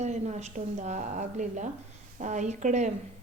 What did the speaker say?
ಏನೋ ಅಷ್ಟೊಂದು ಆಗಲಿಲ್ಲ. ಈ ಕಡೆ.